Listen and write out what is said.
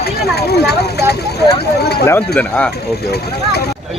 11th தானே? Okay okay.